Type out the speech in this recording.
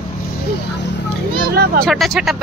छोटा छोटा।